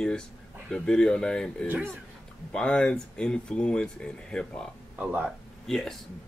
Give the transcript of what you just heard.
The video name is Vine's Influence in Hip Hop. A lot. Yes.